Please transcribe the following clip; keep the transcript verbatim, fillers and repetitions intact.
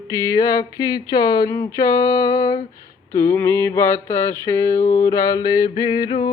আখি চঞ্চল, তুমি বাতাসে উড়ালে ভীরু।